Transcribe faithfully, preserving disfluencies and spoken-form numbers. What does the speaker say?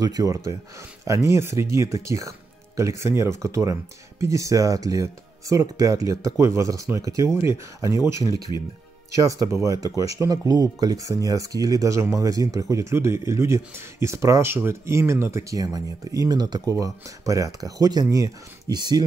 Утертые. Они среди таких коллекционеров, которым пятьдесят лет, сорок пять лет, такой возрастной категории, они очень ликвидны. Часто бывает такое, что на клуб коллекционерский или даже в магазин приходят люди, люди и спрашивают именно такие монеты, именно такого порядка. Хоть они и сильно